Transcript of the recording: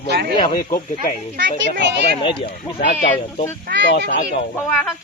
เนี่ยไปกบใกล้ๆนี่ไปเข้าไปหน่อยเดียว มีสาเก่าอย่างตกต่อสาเก่า เพราะว่าเขา